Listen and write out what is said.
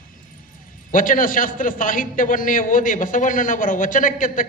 ವಚನಶಾಸ್ತ್ರ ಸಾಹಿತ್ಯವನ್ನೇ ಓದಿ ಬಸವಣ್ಣನವರ ವಚನಕ್ಕೆ ತಕ್ಕ.